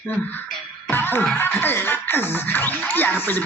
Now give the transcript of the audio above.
ಯಾರಪ್ಪ ಇದು?